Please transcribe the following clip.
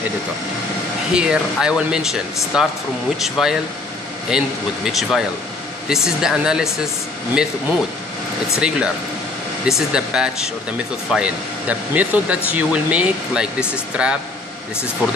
Editor. Here I will mention start from which vial, end with which vial. This is the analysis method mode. It's regular. This is the batch or the method file. The method that you will make, like this is trap, this is for